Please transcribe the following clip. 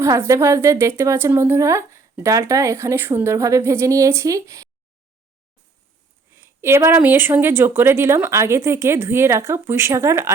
ভাজতে ভাজতে দেখতে পাচ্ছেন বন্ধুরা, ডালটা এখানে সুন্দরভাবে ভেজে নিয়েছি। এবার আমি এর সঙ্গে যোগ করে দিলাম আগে থেকে ধুয়ে রাখা পুঁই শাক আর।